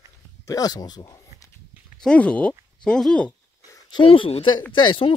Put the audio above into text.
不要松鼠，松鼠，松鼠，松鼠在松。